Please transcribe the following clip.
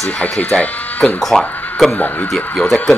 还可以再更快、更猛一点，油再更。